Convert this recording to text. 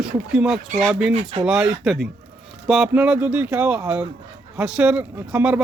শুটকি মাছ, সয়াবিন, ছোলা ইত্যাদি। তো আপনারা যদি কেউ হাঁসের খামার।